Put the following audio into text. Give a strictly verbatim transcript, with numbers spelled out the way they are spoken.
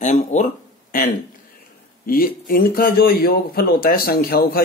M और N, ये इनका जो योगफल होता है संख्याओं का।